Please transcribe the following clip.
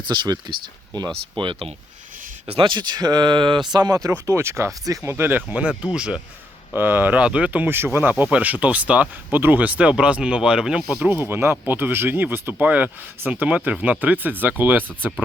Це швидкість у нас по этому. Значить, сама трьохточка в цих моделях мене дуже радує, тому що вона, по-перше, товста, по-друге, з Т-образним наварюванням, по-друге, вона по довжині виступає сантиметрів на 30 за колеса. Це